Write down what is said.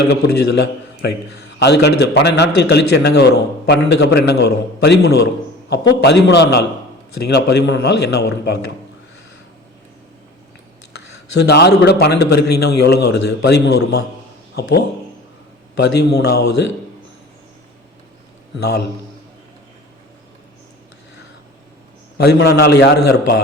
புரிஞ்சுதுல்ல? Right. அதுக்கு அடுத்து 12 நாட்கள் கழித்து என்னங்க வரும்? 12க்கு அப்புறம் என்னங்க வரும்? 13 வரும். அப்போது 13ஆவது நாள், சரிங்களா? 13 நாள் என்ன வரும்னு பார்க்கலாம். ஸோ இந்த 6 கூட 12 பெருக்கினீங்கன்னா உங்களுக்கு எவ்வளோங்க வருது? 13 வருமா? அப்போது 13வது நாள், 13ஆம் நாள் யாருங்க இருப்பா?